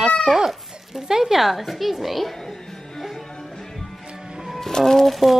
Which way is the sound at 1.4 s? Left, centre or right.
Centre.